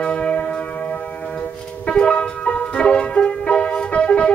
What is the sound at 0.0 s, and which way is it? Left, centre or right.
Music, left.